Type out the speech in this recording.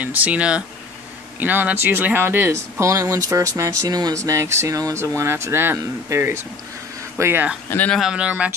Cena. You know, that's usually how it is. Opponent wins first match, Cena wins next, Cena wins the one after that, and buries him. But yeah, and then they'll have another match.